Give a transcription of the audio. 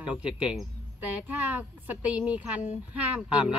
จะเก่ง แต่ถ้าสตรีมีครรภ์ห้ามกิน